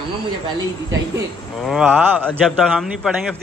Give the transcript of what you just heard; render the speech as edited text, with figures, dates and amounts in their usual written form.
मुझे पहले ईदी चाहिए। वाह, जब तक हम नहीं पढ़ेंगे।